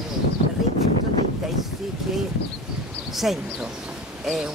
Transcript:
Recito dei testi che sento. È